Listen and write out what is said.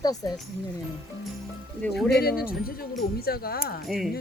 떴어요 작년에는. 근데 작년에는 올해는 전체적으로 오미자가 네.